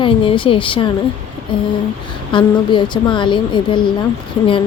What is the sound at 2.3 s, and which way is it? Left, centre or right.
A woman's voice, centre.